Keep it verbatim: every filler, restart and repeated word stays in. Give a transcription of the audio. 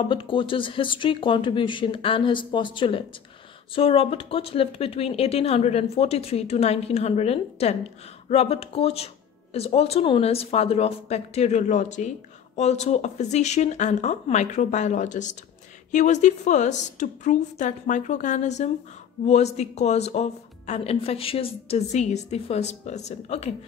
Robert Koch's history, contribution and his postulates. So Robert Koch lived between eighteen forty-three to nineteen ten. Robert Koch is also known as father of bacteriology, also a physician and a microbiologist. He was the first to prove that microorganism was the cause of an infectious disease, the first person. Okay.